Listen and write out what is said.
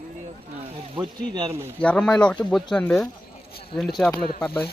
ఎర్రమైలు ఒకటి బొచ్చు అండి. రెండు చేపలు అయితే పడ్డాయి.